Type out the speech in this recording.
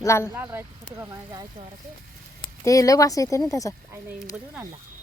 लाल. लाल राहायचं छोटे बाबा माझ्या आईच्या वरात. ते लय वास येते ना त्याचा. आईने बोलून आणला.